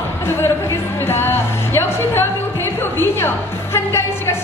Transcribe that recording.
가져보도록 하겠습니다. 역시 대한민국 대표 미녀 한가인 씨가.